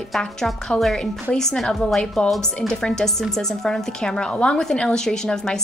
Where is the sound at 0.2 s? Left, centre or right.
Centre.